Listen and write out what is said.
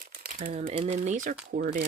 And then these are cord.